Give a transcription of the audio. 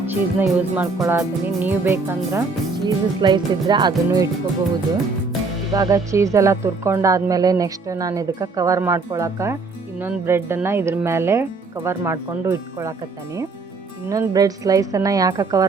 ಚೀಸ್ನ use ಮಾಡ್ಕೊಳತ್ತೀನಿ. ನೀವು ಬೇಕಂದ್ರೆ cheese slice ಇದ್ದರೆ ಅದನ್ನು ಇಟ್ಕೋಬಹುದು. ಇವಾಗ ಚೀಸೆಲ್ಲ ತುರ್ಕೊಂಡಾದ್ಮೇಲೆ ನೆಕ್ಸ್ಟ್ ನಾನು ಇದಕ್ಕೆ ಕವರ್ ಮಾಡ್ಕೊಳಕ್ಕೆ ಇನ್ನೊಂದು ಬ್ರೆಡ್ಡನ್ನು ಇದ್ರ ಮೇಲೆ ಕವರ್ ಮಾಡಿಕೊಂಡು ಇಟ್ಕೊಳಕತ್ತೀನಿ. ಇನ್ನೊಂದು ಬ್ರೆಡ್ ಸ್ಲೈಸನ್ನು ಯಾಕೆ ಕವರ್